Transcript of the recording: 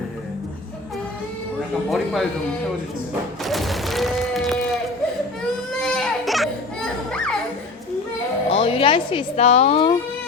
약간 머리빨 좀 세워주시면. 유리 할 수 있어.